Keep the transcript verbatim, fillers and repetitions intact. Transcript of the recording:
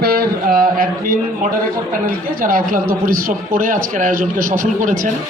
Admin moderator প্যানেলকে, যারা অক্লান্ত পরিশ্রম করে আজকের আয়োজনকে সফল করেছেন।